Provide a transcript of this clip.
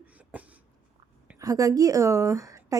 ಹಾಗಾಗಿ.